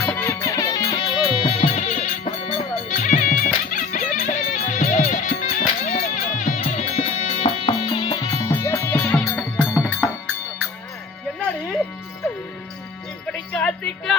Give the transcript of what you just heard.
என்னடி இப்படி காசிக்கு?